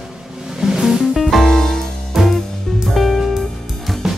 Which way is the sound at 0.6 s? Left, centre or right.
Centre.